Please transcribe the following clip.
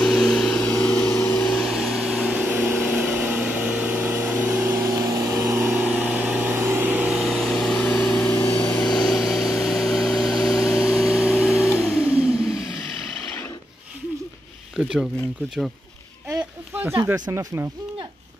Good job, Ian, good job. I think that's enough now. No.